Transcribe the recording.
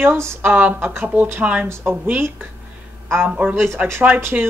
A couple times a week, or at least I try to.